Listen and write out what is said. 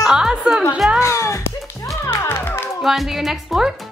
Awesome job. Good job. You want to do your next sport?